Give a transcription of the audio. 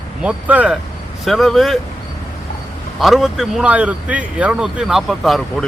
மொத்த செலவு 63,246 கோடி.